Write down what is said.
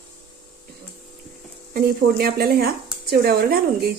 आणि ही फोडणी आपल्याला ह्या चिवड्यावर घालून घ्यायची.